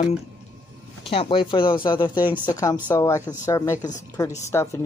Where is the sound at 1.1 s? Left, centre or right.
Left.